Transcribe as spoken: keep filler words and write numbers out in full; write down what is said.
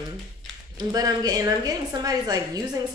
But I'm getting, I'm getting somebody's like using